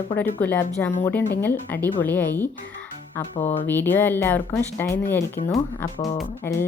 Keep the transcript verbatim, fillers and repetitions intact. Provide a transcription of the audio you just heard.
കൂടെ ഒരു ഗുലാബ് ജാമും കൂടി ഉണ്ടെങ്കിൽ അടിപൊളിയായി. അപ്പോൾ വീഡിയോ എല്ലാവർക്കും ഇഷ്ടമായി എന്ന് വിചാരിക്കുന്നു. അപ്പോൾ.